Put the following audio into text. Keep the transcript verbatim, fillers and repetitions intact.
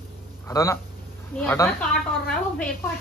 हटाना। हटाना। काट और रहा है वो।